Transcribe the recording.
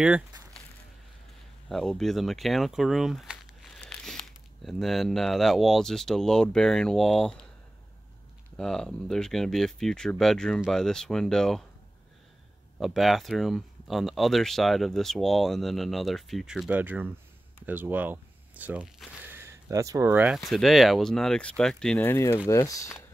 Here, that will be the mechanical room. And then that wall is just a load-bearing wall. There's going to be a future bedroom by this window, a bathroom on the other side of this wall, and then another future bedroom as well. So that's where we're at today. I was not expecting any of this.